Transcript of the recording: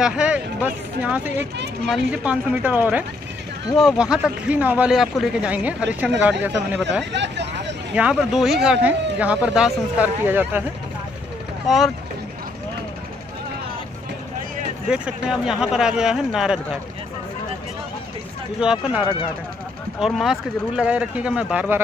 है बस यहाँ से एक मान लीजिए 500 मीटर और है, वो वहाँ तक ही नाव वाले आपको लेके जाएंगे हरिश्चंद्र घाट, जैसा मैंने बताया। यहाँ पर दो ही घाट हैं जहाँ पर दाह संस्कार किया जाता है। और देख सकते हैं अब यहाँ पर आ गया है नारद घाट, ये जो आपका नारद घाट है। और मास्क जरूर लगाए रखिएगा, मैं बार बार।